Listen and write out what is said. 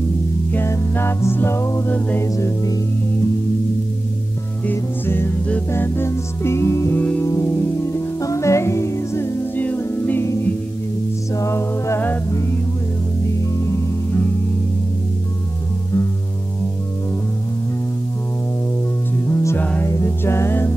Cannot slow the laser beam. Its independent speed amazes you and me. It's all that we will need to try to